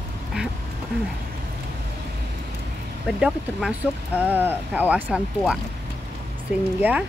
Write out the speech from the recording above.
Bedog termasuk kawasan tua, sehingga